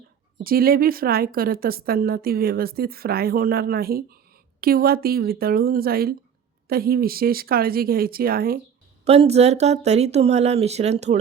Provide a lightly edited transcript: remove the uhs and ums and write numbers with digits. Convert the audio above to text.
Jalebi fry करत असताना ती व्यवस्थित फ्राय होणार नाही किंवा ती वितळून जाईल, तर ही विशेष काळजी घ्यायची आहे. पण जर का तरी तुम्हाला मिश्रण थोडं